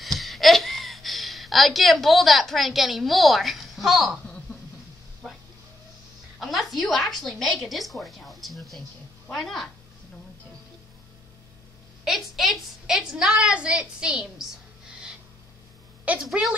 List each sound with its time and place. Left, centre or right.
0.0 s a sound: centre
6.4 s a woman's voice: centre
12.0 s a woman's voice: centre
16.1 s a woman's voice: centre